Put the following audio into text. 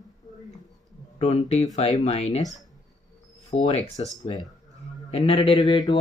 25 minus 4x square. Inner derivative.